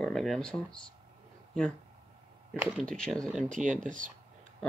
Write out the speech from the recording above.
Or my grandma's house. Yeah. You're flipping through channels at MT at this.